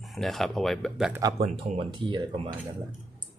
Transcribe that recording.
นะครับ เอาไว้ backup วันที่อะไรประมาณนั้นแหละ